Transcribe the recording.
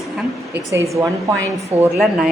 Exercise 1.4ல்.